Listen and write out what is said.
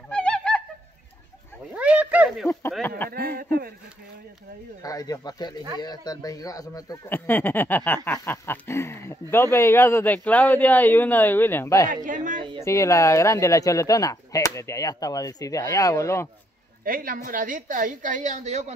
Ay, Dios, ¿para qué le dije? Hasta el vejigazo me tocó. Dos vejigazos de Claudia y uno de William. Vaya. Sigue la grande, la choletona. Desde allá estaba decidida, allá voló. Ey, la moradita, ahí caía donde yo cuando.